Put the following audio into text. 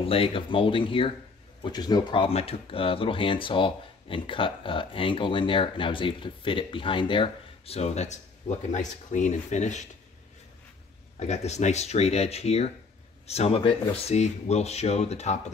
Leg of molding here, which is no problem. I took a little handsaw and cut an angle in there, and I was able to fit it behind there. So that's looking nice, clean, and finished. I got this nice straight edge here. Some of it you'll see will show the top of